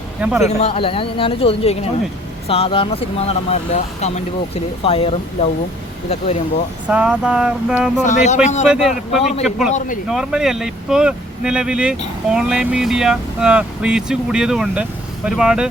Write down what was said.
ഞാൻ പറയട്ടെ. സിനിമ അല്ല, ഞാൻ ചോദ്യം ചോദിക്കണേ. ചോദിച്ചു. സാധാരണ സിനിമാ നടന്മാരുടെ കമന്റ് ബോക്സിൽ ഫയറും ലവും ഇതൊക്കെ വരുമ്പോൾ സാധാരണ എന്ന് പറഞ്ഞാൽ ഇപ്പൊ മിക്കപ്പോഴും നോർമലി അല്ല, ഇപ്പൊ നിലവിൽ online media reach കൂടിയത് കൊണ്ട് ഒരുപാട്.